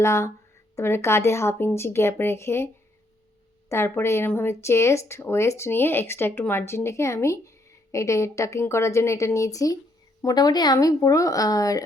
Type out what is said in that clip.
তারপরে কাঁধে half inch gap রেখে, তারপরে এরমভাবে চেস্ট ওয়েস্ট নিয়ে এক্সট্রা একটু মার্জিন রেখে আমি এটা টাকিং করার জন্য এটা নিয়েছি। মোটামুটি আমি পুরো।